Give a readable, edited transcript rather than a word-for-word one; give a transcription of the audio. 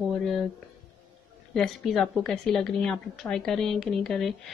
और रेसिपीज़ आपको कैसी लग रही हैं, आप लोग ट्राई कर रहे हैं कि नहीं कर रहे।